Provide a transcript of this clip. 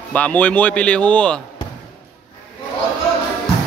បាទ 1-1 ពីលីហួរ។